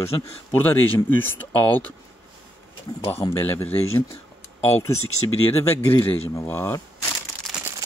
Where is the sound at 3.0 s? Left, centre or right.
Centre.